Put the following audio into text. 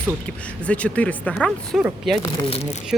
За 400 грам 45 гривень. Якщо